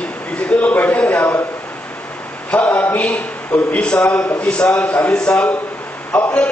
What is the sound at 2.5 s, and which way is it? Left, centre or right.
A man's voice, left.